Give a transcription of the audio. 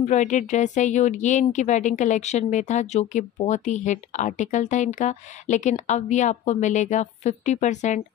Embroidered dress है ये और ये इनकी वेडिंग कलेक्शन में था जो कि बहुत ही हिट आर्टिकल था इनका, लेकिन अब ये आपको मिलेगा 50%।